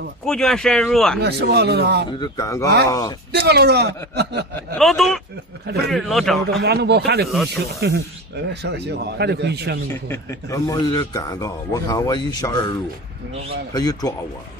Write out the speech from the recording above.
古卷深入啊。是吧，老张？有点尴尬啊。对吧，老张？老董不是老张，这马能包还得回去，说个实话，还得回去弄不。俺妈有点尴尬，我看我一下二路，他一抓我。